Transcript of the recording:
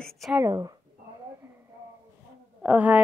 Channel. Oh hi.